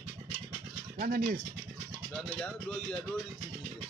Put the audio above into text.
ڏند ڏيس. ڏند ڄاڻ ڏوئي آ، ڏوئي ٿي ٿي.